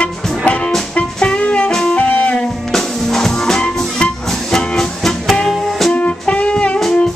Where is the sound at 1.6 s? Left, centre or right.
Centre.